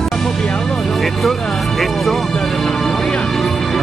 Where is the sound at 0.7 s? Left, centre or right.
Centre.